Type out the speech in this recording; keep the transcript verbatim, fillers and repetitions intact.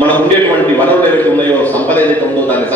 మనకు ఉండేటువంటి వనరులు ఏవైతే ఉన్నాయో, సంపద ఏదైతే ఉందో దాన్ని.